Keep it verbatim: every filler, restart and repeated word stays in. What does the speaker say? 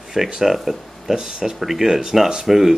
fix up, but that's that's pretty good. It's not smooth.